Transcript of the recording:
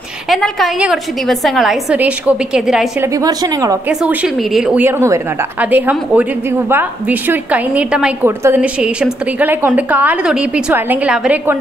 എന്നാൽ കഴിഞ്ഞ കുറച്ച് ദിവസങ്ങളായി സുരേഷ് ഗോപിക്കെതിരായി ചില വിമർശനങ്ങളൊക്കെ സോഷ്യൽ മീഡിയയിൽ ഉയർന്നു വരുന്നുണ്ട്. അദ്ദേഹം 1 രൂപ വിഷു കൈനീട്ടമായി കൊടുത്തതിന് ശേഷം സ്ത്രീകളെ കൊണ്ട് കാല് തൊടിയിപ്പിച്ചു, അല്ലെങ്കിൽ അവരെ കൊണ്ട്